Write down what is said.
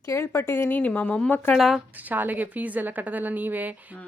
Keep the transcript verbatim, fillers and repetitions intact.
ಕೇಳ್ಪಟ್ಟಿದ್ದೀನಿ, ನಿಮ್ಮ ಮೊಮ್ಮಕ್ಕಳ ಶಾಲೆಗೆ ಫೀಸ್ ಎಲ್ಲ ಕಟ್ಟೋದೆಲ್ಲ ನೀವೇ.